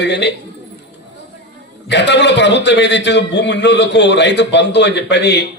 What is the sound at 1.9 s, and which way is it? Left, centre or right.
A man's voice, left.